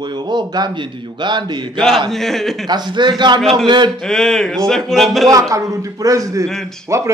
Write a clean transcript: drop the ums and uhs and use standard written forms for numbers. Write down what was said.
Oyo oba ogambye nti Uganda egaanye, kasita egaana bweti, ng'omuwa akalulu nti president, kuba.